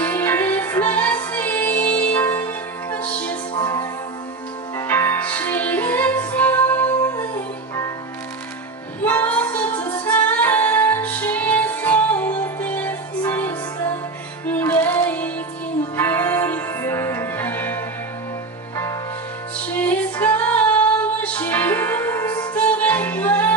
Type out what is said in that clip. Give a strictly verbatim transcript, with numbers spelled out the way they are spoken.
She's messy, but she's fine. She is lonely most of the time. She is all of this mistake making a beautiful heart. She's gone, but she used to be mine.